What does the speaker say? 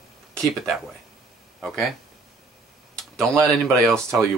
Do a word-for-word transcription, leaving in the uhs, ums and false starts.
Keep it that way. Okay? Don't let anybody else tell you.